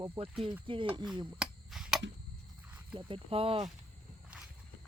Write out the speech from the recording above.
บ่ปวดตีกินให้อิ่ม แล้วเป็นพ่อ